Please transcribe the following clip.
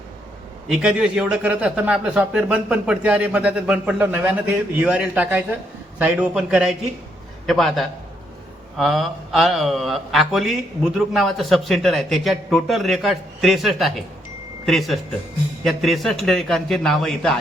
एका दिवस एवढं करत असताना आपलं सॉफ्टवेअर बंद पण पडते. अरे, मग त्यात बंद पडलं, नव्यानं ते URL टाकायचं, साईड ओपन करायची. हे पाहता, अकोली बुद्रुक नावाचं सब सेंटर आहे, त्याच्यात टोटल रेकॉर्ड 63 आहे. 63, या 63 रेकॉर्डचे नावं इथं.